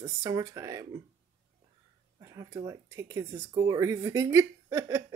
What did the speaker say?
The summertime. I don't have to like take kids to school or anything.